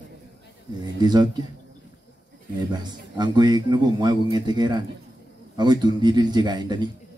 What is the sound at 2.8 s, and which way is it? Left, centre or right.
Speech, centre.